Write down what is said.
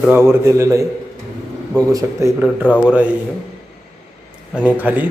Drawer दिलेला आहे, बघू शकता इकडं ड्रावर आहे हे. आणि खाली.